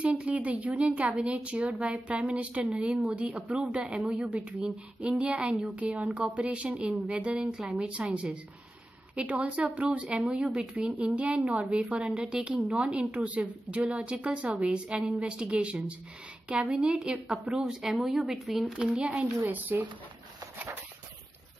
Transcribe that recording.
Recently, the Union Cabinet chaired by Prime Minister Narendra Modi approved a MOU between India and UK on cooperation in weather and climate sciences. It also approves MOU between India and Norway for undertaking non-intrusive geological surveys and investigations. Cabinet approves MOU between India and USA.